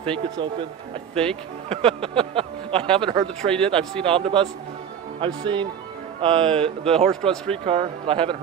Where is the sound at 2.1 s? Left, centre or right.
Centre.